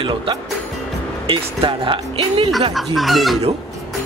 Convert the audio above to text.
Pelota? ¿Estará en el gallinero?